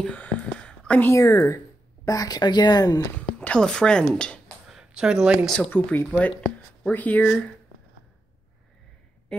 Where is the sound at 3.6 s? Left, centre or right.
Centre.